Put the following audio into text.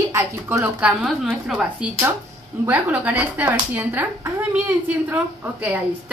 Aquí colocamos nuestro vasito. Voy a colocar este a ver si entra. Ay, miren, si entró. Ok, ahí está.